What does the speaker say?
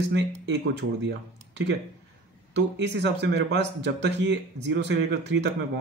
इसने ए को छोड़ दिया, ठीक है। तो इस हिसाब से मेरे पास जब तक ये 0 से लेकर 3 तक में